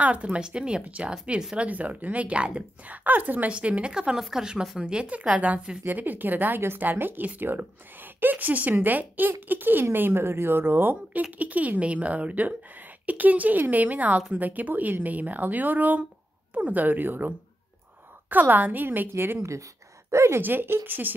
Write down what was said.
Artırma işlemi yapacağız. Bir sıra düz ördüm ve geldim. Artırma işlemini kafanız karışmasın diye tekrardan sizlere bir kere daha göstermek istiyorum. İlk şişimde ilk iki ilmeğimi örüyorum. İlk iki ilmeğimi ördüm. İkinci ilmeğimin altındaki bu ilmeğimi alıyorum. Bunu da örüyorum. Kalan ilmeklerim düz. Böylece ilk şişim